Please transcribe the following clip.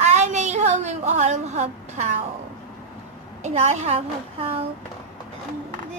I made her room out of her pal. And I have her pal.